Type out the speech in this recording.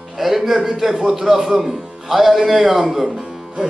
Elimde bir tek fotoğrafım, hayaline yandım.